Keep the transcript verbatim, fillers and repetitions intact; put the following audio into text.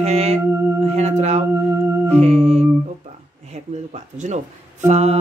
Ré, Ré natural, Ré, opa, Ré com o dedo quatro. De novo. Fá.